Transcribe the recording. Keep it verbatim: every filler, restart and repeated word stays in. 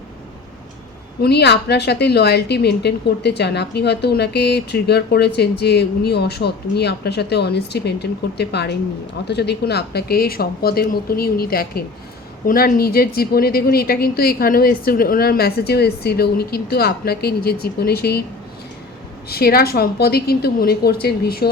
উনি আপনার সাথে লয়্যালটি মেনটেন করতে চান। আপনি হয়তো ওনাকে ট্রিগার করেছেন যে উনি অসৎ, উনি আপনার সাথে অনেস্টি মেনটেন করতে পারেননি। অথচ দেখুন, আপনাকে সম্পদের মতনই উনি দেখেন ওনার নিজের জীবনে। দেখুন, এটা কিন্তু এখানেও এসছে, ওনার মেসেজেও এসেছিলো। উনি কিন্তু আপনাকে নিজের জীবনে সেই সেরা সম্পদই কিন্তু মনে করছেন ভীষণ।